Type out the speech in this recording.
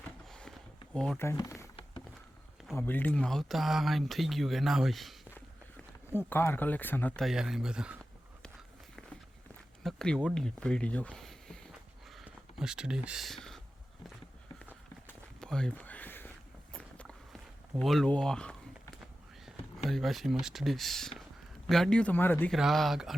Over time આ બિલ્ડિંગમાં આવતા એમ થઈ ગયું કે ના ભાઈ, હું કાર કલેક્શન હતા યાર અહીં બધા. નકરી ઓડી જ પડી જાવ. મર્સિડીઝ ભાઈ ભાઈ, વોલ્વો, ફરી પાછી મર્સિડીઝ. ગાડીઓ તો મારા દીકરા.